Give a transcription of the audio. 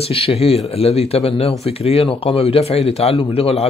الشهير الذي تبناه فكريا وقام بدفعه لتعلم اللغة.